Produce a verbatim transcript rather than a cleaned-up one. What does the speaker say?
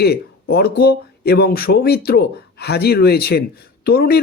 অর্ক এবং সৌমিত্র হাজির রয়েছেন। তরুণীর।